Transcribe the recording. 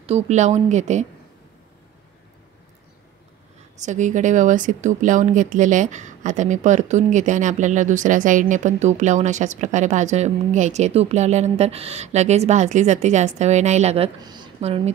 तूप लावून घेते. सगळीकडे व्यवस्थित तूप लावून घेतलेलं आहे. आता मी परतून घेते आणि आपल्याला दुसऱ्या साईडने पण तूप लावून अशाच प्रकारे भाजून घ्यायची आहे. तूप लावल्यानंतर लगेच भाजली जाते, जास्त वेळ नाही लागत, म्हणून मी.